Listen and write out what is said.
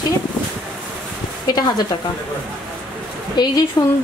এটা 1000 টাকা। এই যে সুন্দর।